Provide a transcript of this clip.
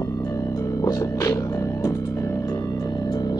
What's it do?